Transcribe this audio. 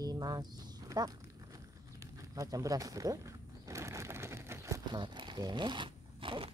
ました。まーちゃんブラシする？待ってね。はい。